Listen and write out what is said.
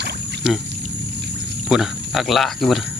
นี่ พู้นน่ะ อักลากอยู่พู้นน่ะ